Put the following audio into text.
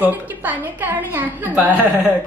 എനിക്ക് പനിയൊക്കെയാണ് ഞാൻ.